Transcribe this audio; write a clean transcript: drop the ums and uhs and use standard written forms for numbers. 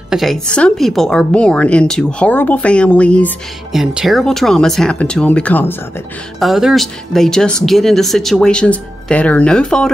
Okay, some people are born into horrible families and terrible traumas happen to them because of it. Others, they just get into situations that are no fault.